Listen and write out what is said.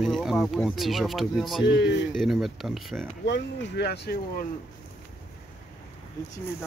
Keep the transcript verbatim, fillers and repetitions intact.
On prend petit jof tout petit et nous mettons fin. Rôle nous jouer c'est rôle de.